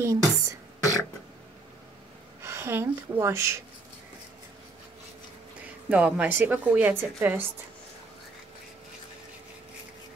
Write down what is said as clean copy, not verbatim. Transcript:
Hand wash. Nå, må jeg se, hvor god jeg er til at børste.